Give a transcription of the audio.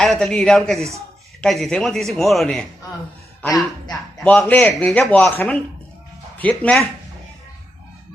ลอตเตอรี่แล้วมันใกล้สิถึงวันที่16แล้วนี่ เออ อัน จ้ะจ้ะ บอกเลขนี่จะบอกให้มันผิดไหม